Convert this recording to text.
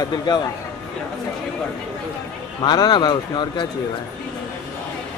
दिल क्या हुआ? मारा ना भाई उसने, और क्या चाहिए भाई।